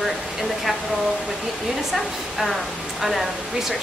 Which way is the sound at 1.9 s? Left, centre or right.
Centre.